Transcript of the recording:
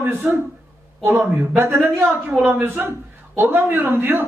Olamıyorsun? Olamıyor. Bedene niye hakim olamıyorsun? Olamıyorum diyor.